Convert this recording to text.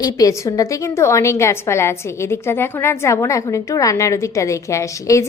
এই পেছনটাতে কিন্তু অনেক গাছপালা আছে, এদিকটাতে এখন আর যাবো না, এখন একটু রান্নার ওদিকটা দেখে আসি। এই যে।